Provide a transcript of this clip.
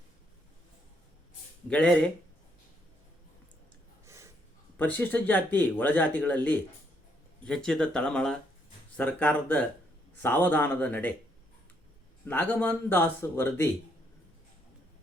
ಗೆಳೆಯರೇ, ಪರಿಶಿಷ್ಟ ಜಾತಿ ಒಳಜಾತಿಗಳಲ್ಲಿ ಹೆಚ್ಚಿದ ತಳಮಳ, ಸರ್ಕಾರದ ಸಾವಧಾನದ ನಡೆ, ನಾಗಮೋಹನ್ ದಾಸ್ ವರದಿ.